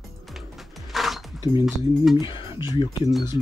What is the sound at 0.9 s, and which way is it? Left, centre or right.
Music, centre.